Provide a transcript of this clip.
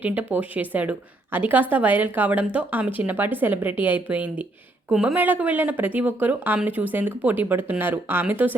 నెట్టింట పోస్ట్ చేశాడు. అది కాస్త వైరల్ కావడంతో ఆమె చిన్నపాటి సెలబ్రిటీ అయిపోయింది. కుంభమేళాకు వెళ్లిన ప్రతి ఒక్కరూ ఆమెను చూసేందుకు పోటీ పడుతున్నారు. ఆమెతో.